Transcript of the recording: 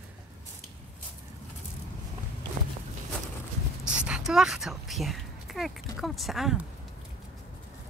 Ze staat te wachten op je. Kijk, daar komt ze aan.